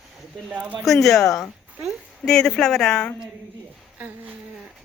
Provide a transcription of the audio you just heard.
കുഞ്ചോ, ഇത് ഏത് ഫ്ലവറാ?